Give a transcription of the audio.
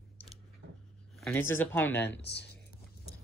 And here's his opponent.